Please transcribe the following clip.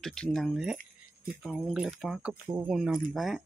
இருந்தாங்க. இப்போ அவங்கள பார்க்க போவோம் நம்ம.